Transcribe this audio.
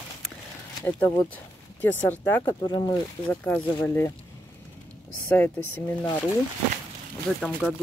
Это вот те сорта, которые мы заказывали с сайта Семена.ру. В этом году.